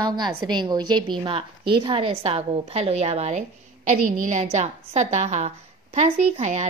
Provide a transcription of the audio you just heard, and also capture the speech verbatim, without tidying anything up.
င်းကဆံပင်ကိုရိတ်ပြီးမှရေးထားတဲ့စာကိုဖတ်လို့ရပါတယ်။အဲ့ဒီနည်းလမ်းကြောင့်ဆတ်သားဟာဖမ်းဆီးခံရ